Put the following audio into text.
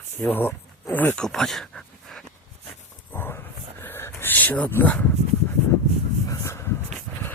Його викопати. Ще одна.